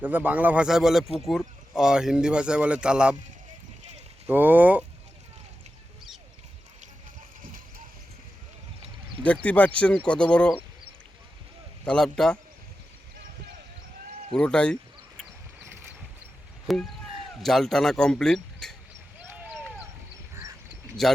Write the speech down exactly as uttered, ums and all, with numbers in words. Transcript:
যেটা বাংলা ভাষায় বলে পুকুর, আর হিন্দি ভাষায় বলে তালাব। তো দেখতেই পাচ্ছেন কত বড় তালাবটা, পুরোটাই জাল টানা কমপ্লিট। জাল।